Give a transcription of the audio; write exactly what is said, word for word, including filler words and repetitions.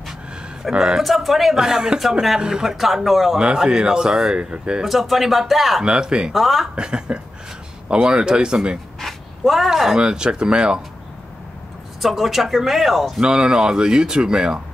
All right. What's so funny about having someone having to put cotton oil on Nothing. I'm sorry. Okay. What's so funny about that? Nothing. Huh? I wanted to tell you something. What? I'm gonna check the mail. So go check your mail. No, no, no. The YouTube mail.